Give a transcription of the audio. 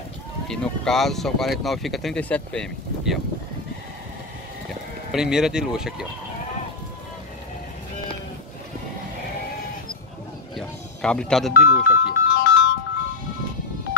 E no caso são 49, fica 37 PM. Aqui, ó. Aqui, ó. Primeira de luxo aqui, ó. Aqui, ó. Cabritada de luxo aqui, ó.